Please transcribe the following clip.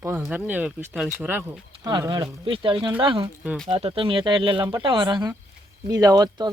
5,000 ને હવે 4500 રાખો. સારું હેડો, 4500 રાખો. હમ. હા, તો તમે હતા એટલે લાંબ પટાવા રાખો, બીજા હોત તો.